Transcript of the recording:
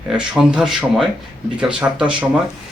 সন্ধ্যার সময় বিকাল 7টার সময়।